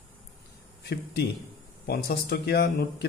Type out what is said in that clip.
50 50 টকীয়া নোট।